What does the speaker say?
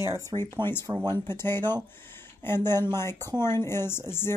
They are 3 points for 1 potato. And then my corn is 0.